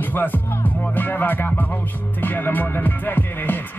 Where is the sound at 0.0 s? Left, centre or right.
Left.